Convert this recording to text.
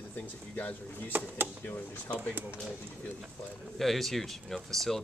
The things that you guys are used to him doing, just how big of a role do you feel he played? Yeah, he was huge. You know, facilitating.